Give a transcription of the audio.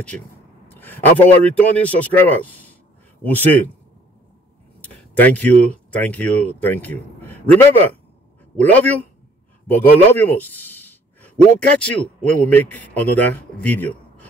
And for our returning subscribers, we say thank you, thank you, thank you. Remember, we love you, but God love you most. We will catch you when we make another video.